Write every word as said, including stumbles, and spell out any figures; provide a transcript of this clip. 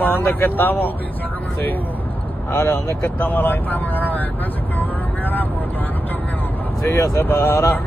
¿Dónde es que estamos? Sí. Ahora, ¿dónde es que estamos ahora mismo? Sí, yo sé, pero ahora.